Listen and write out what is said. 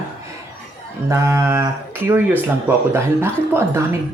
Na curious lang po ako dahil bakit po ang daming